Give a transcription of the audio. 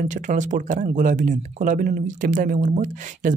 چھِ ٹرٛانسپوٹ کَران گلوبُلِن۔ گلوبُلِن تَمہِ دۄہ مےٚ ووٚنمُت، ییٚلہِ۔